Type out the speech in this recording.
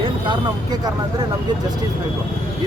ಏನು ಕಾರಣ, ಮುಖ್ಯ ಕಾರಣ ಅಂದರೆ ನಮಗೆ ಜಸ್ಟಿಸ್ ಬೇಕು.